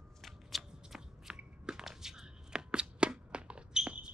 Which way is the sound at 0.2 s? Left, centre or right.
Centre.